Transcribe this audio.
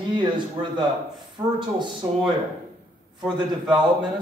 Ideas were the fertile soil for the development of